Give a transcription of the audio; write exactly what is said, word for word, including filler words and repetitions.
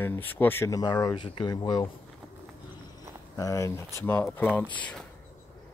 And the squash and the marrows are doing well, and tomato plants.